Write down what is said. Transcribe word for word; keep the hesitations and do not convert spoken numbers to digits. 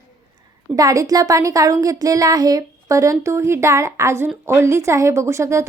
डाळीतला पाणी काढून घेतलेलं आहे, परंतु ही डाळ अजून ओलीच आहे, बघू शकता.